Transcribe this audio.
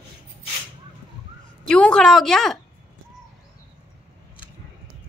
क्यों खड़ा हो गया?